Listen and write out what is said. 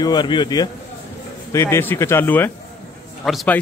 अरबी होती है। तो ये देसी कचालू है और स्पाइसी।